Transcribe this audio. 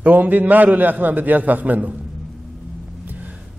ܗܘ ܡܢܕܝ ܕܐܡܪܗ ܝܠܗ ܐܚܢܢ ܒܬ ܝܠܦܚ ܡܢܗ.